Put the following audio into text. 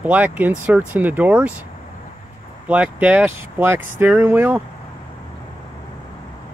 Black inserts in the doors, black dash, black steering wheel.